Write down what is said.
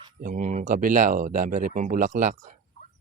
Yung kabila, oh, dami rin pong bulaklak.